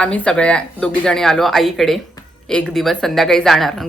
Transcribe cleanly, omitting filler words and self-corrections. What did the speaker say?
आम्ही सगळ्या दोघी जणी आलो आईकडे. एक दिवस, संध्याकाळी जाणार.